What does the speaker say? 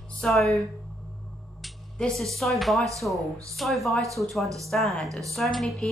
So this is so vital, so vital to understand. And so many